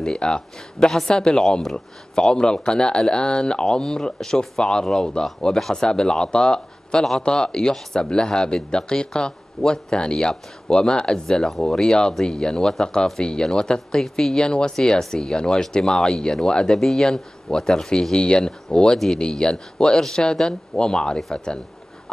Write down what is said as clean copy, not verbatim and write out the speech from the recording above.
بحساب العمر، فعمر القناة الآن عمر شفع الروضة، وبحساب العطاء فالعطاء يحسب لها بالدقيقة والثانية، وما أجزله رياضيا وثقافيا وتثقيفيا وسياسيا واجتماعيا وأدبيا وترفيهيا ودينيا وإرشادا ومعرفة.